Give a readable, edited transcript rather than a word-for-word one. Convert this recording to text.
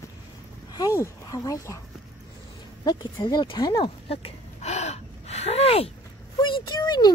Hi, how are ya? Look, it's a little tunnel. Look. Hi. What are you doing?